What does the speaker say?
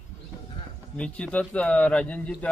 निश्चितच राजनजी.